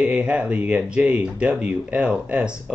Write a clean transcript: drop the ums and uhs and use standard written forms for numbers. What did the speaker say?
Hatley, you got J, W, L, S,